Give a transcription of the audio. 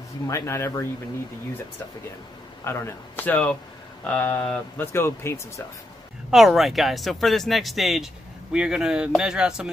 You might not ever even need to use that stuff again. I don't know. So let's go paint some stuff. All right, guys, so for this next stage, we are gonna measure out some of